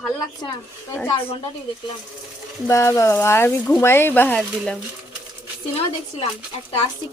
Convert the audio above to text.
ভালো লাগছে না, প্রায় 4 ঘন্টা টিভি দেখলাম। বাবা বাবা, আর আমি ঘুমাই বাহার দিলাম। সিনেমা দেখছিলাম একটা।